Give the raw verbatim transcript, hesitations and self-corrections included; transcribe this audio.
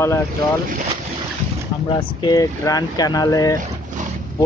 জল। আমরা আজকে গ্র্যান্ড ক্যানালে।